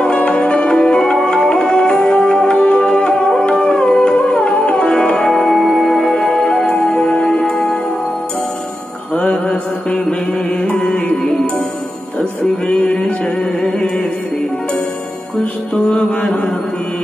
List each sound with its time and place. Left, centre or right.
0.0 s music: left
9.1 s mantra: centre
10.6 s music: centre
12.6 s music: left
13.2 s music: centre
15.7 s music: centre